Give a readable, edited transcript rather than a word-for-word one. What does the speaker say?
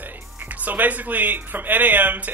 So basically, from 8 a.m. to